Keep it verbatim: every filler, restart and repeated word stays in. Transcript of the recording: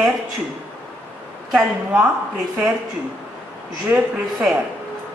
Préfères-tu? Quel mois préfères-tu? Je préfère.